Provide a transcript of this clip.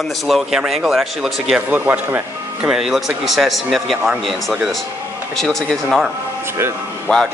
On this low camera angle, it actually looks like you have, look, watch, come here. Come here, it looks like you said significant arm gains. Look at this. Actually looks like it's an arm. It's good. Wow.